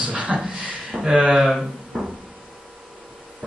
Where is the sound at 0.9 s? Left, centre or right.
Centre.